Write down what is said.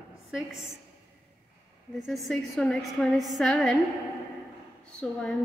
6. This is 6, so next one is 7. So I am